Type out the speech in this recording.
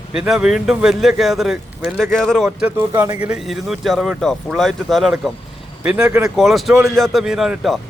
പിന്നെ വീണ്ടും വലിയ കേദർ ഒറ്റ തൂക്കാണെങ്കിൽ 260 കേട്ടോ, ഫുള്ളായിട്ട് തലടക്കം. പിന്നെ കൊളസ്ട്രോൾ ഇല്ലാത്ത മീനാണ് കേട്ടോ.